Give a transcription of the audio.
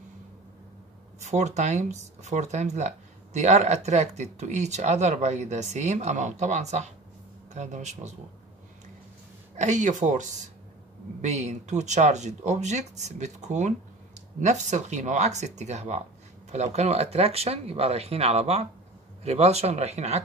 Four times, four times، لا. They are attracted to each other by the same amount، طبعا صح، الكلام ده مش مظبوط. أي force بين two charged objects بتكون نفس القيمة وعكس اتجاه بعض، فلو كانوا attraction يبقى رايحين على بعض، repulsion رايحين عكس.